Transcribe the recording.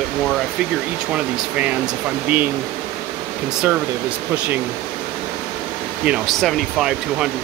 More. I figure each one of these fans, if I'm being conservative, is pushing, you know, 75 to 100